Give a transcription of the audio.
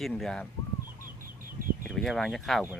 ชิ้นเรือครับเฮ็ดไว้ยาวางจะข้าวพุ่น